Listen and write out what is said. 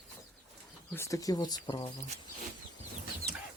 Ось такі от справи.